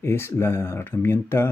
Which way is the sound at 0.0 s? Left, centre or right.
Left.